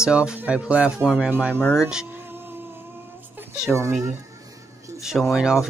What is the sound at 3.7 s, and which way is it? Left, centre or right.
Speech, right.